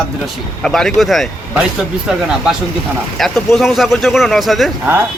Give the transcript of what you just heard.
আব্দুর রশিদ। আর বাড়ি কোথায়? বাড়ি 24 পরগনা, বাসন্তী থানা। এত প্রশংসা করছো কোনো নওশাদের? হ্যাঁ।